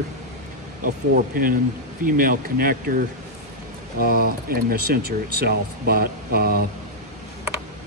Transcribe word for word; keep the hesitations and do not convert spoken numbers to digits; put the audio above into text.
A four pin female connector, uh, and the sensor itself. But uh,